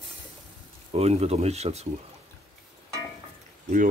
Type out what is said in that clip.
Und wieder Milch dazu. Rühren.